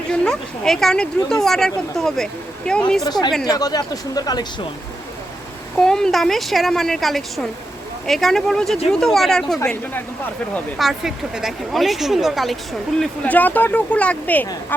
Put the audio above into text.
জন্য, এই কারণে দ্রুত অর্ডার করতে হবে, কেউ মিস করবেন না। গজে এত সুন্দর কালেকশন, কম দামে সেরা মানের কালেকশন, এই কারণে বলবো যে দ্রুত অর্ডার করবেন। একদম পারফেক্ট হবে। পারফেক্ট হবে। দেখেন অনেক সুন্দর কালেকশন, ফুললি full। যতটুকু লাগবে।